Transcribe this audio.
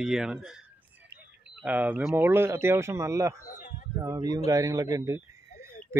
മുകളിൽ അത്യാവശ്യം നല്ല വ്യൂവും കാര്യങ്ങളൊക്കെ ഉണ്ട്.